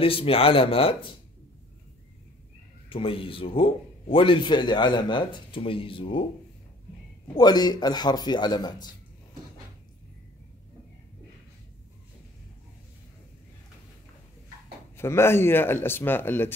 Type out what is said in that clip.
الاسم علامات تميزه، وللفعل علامات تميزه، وللحرف علامات. فما هي الأسماء التي